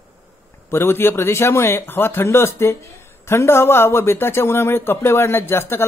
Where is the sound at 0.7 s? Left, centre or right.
Left.